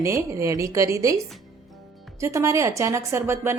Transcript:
Ready કરી દઈશ. જો તમારે અચાનક શરબત.